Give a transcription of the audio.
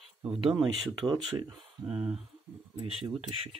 В данной ситуации, если вытащить,